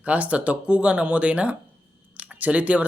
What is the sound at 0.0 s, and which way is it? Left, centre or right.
Speech, right.